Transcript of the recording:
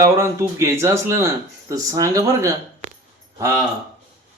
गावरान तूप घ्यायचं असलं ना तर सांगा बरं का. हा.